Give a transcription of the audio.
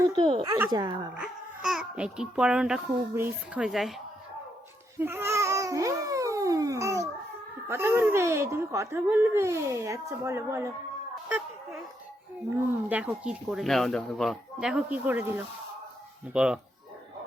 তো যা বাবা, এই টিপ পরানোটা খুব রিস্ক হয়ে যায়। হ্যাঁ, কথা বলবে, তুমি কথা বলবে। আচ্ছা বলো বলো। দেখো কি করে দিল। নাও, দাও, পড়ো। দেখো কি করে দিল। পড়ো।